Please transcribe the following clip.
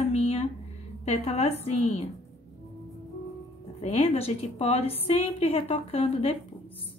Minha pétalazinha. Tá vendo? A gente pode sempre retocando depois.